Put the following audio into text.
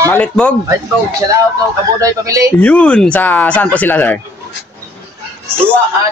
Malitbog. Malitbog, shout out to Kabudoy family. Yun, sa saan po sila, sir? Bulwa.